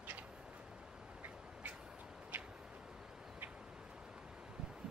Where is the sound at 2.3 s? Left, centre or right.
Right.